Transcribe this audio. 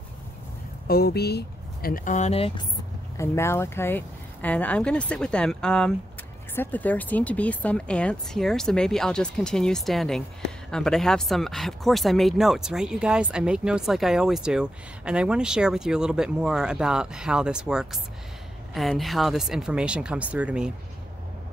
Obi and onyx and malachite, and I'm going to sit with them, except that there seem to be some ants here, so maybe I'll just continue standing. But I have some, of course I made notes, right, you guys? I make notes like I always do, and I want to share with you a little bit more about how this works and how this information comes through to me.